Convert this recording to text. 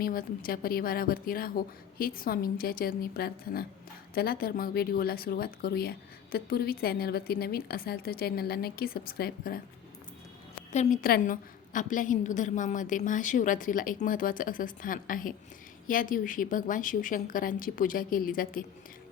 व तुमच्या परिवारावरती राहो हीच स्वामींच्या चरणी प्रार्थना. चला तर मग व्हिडिओला सुरुवात करूया. तत्पूर्वी चॅनलवरती नवीन असाल तर चॅनलला नक्की सबस्क्राईब करा. तर मित्रांनो, आपल्या हिंदू धर्मामध्ये महाशिवरात्रीला एक महत्त्वाचं असं स्थान आहे. या दिवशी भगवान शिवशंकरांची पूजा केली जाते.